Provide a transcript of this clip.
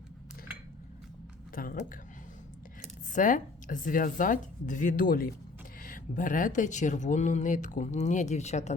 Так. Це зв'язати дві долі. Берете червону нитку. Ні, дівчата,